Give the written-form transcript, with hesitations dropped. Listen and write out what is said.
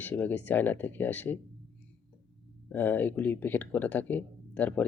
বেশিরভাগই চায়না থেকে আসে। এগুলি প্যাকেট করা থাকে। তারপরে।